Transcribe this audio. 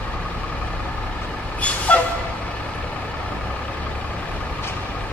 (no speech)